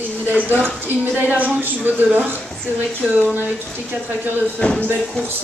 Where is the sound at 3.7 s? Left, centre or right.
Right.